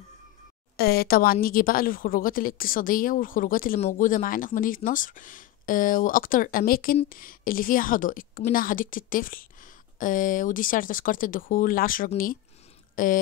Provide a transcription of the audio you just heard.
طبعا نيجي بقى للخروجات الاقتصادية والخروجات اللي موجودة معانا في مدينة نصر، وأكتر أماكن اللي فيها حدائق، منها حديقة الطفل، ودي سعر تذكرة الدخول 10 جنيه.